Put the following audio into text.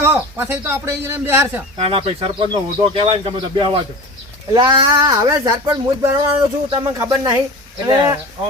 પછી તો આપણે એને બિહાર છે. ના ના ભાઈ, સરપંચ નો હોદ્દો કહેવાય ને, તમે તો બેહવા દો. એટલે હવે સરપંચ હું જ બનવાનો છું, તમને ખબર નહીં. એટલે.